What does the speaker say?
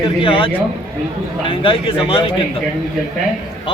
करके आज महंगाई के ज़माने के अंदर। चलता है।